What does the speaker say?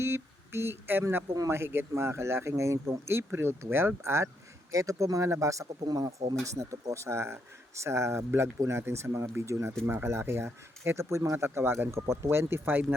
3 p.m. na pong mahigit, mga kalaki, ngayon pong April 12, at ito po mga nabasa ko pong mga comments na to po sa vlog po natin, sa mga video natin, mga kalaki ha. Ito po yung mga tatawagan ko po, 25 na.